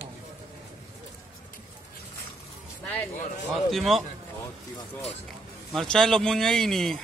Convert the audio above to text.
Bello. Ottimo. Ottima cosa. Marcello Mugnaini.